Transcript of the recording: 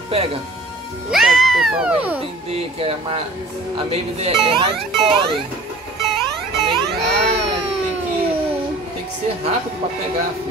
Pega. Não pega, o pessoal vai entender que a Mavis é hardcore. A Mavis tem que ser rápido pra pegar, filho.